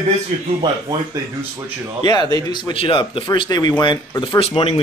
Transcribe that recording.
Basically prove my point, they do switch it up. Yeah, they do switch it up. The first day we went, or the first morning we